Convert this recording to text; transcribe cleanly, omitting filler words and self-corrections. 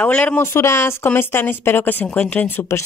Hola hermosuras, ¿cómo están? Espero que se encuentren súper,